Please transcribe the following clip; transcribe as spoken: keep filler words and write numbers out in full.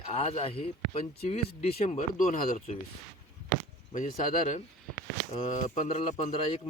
आज आहे पंचवीस डिसेंबर दोन हजार चोवीस, म्हणजे साधारण पंधराला पंधरा एक.